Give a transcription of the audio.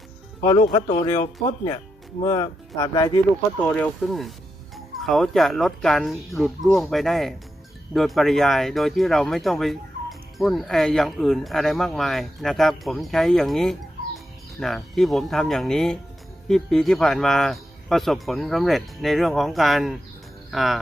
พอลูกเขาโตเร็วปุ๊บเนี่ยเมื่อตราบใดที่ลูกเขาโตเร็วขึ้น เขาจะลดการหลุดร่วงไปได้ โดยปริยายโดยที่เราไม่ต้องไป พ่นอย่างอื่นอะไรมากมายนะครับ ผมใช้อย่างนี้ นะที่ผมทำอย่างนี้ที่ปีที่ผ่านมาประสบผลสำเร็จในเรื่องของการ